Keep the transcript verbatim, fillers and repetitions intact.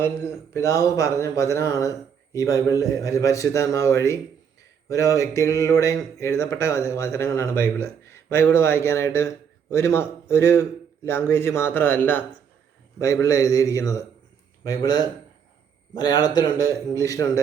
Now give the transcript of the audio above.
പിതാവ് പറഞ്ഞ വചനമാണ് ഈ ബൈബിളിൽ പരിശുദ്ധാത്മാവ് വഴി ഓരോ വ്യക്തികളിലൂടെയും എഴുതപ്പെട്ട വചനങ്ങളാണ് ബൈബിള്. ബൈബിള് വായിക്കാനായിട്ട് ഒരു ഒരു ലാംഗ്വേജ് മാത്രമല്ല ബൈബിളിൽ എഴുതിയിരിക്കുന്നത്. ബൈബിള് മലയാളത്തിലുണ്ട്, ഇംഗ്ലീഷിലുണ്ട്.